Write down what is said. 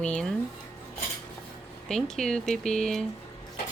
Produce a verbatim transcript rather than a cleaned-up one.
Thank you, baby.